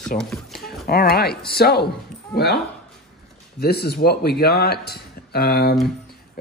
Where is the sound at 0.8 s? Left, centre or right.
Left.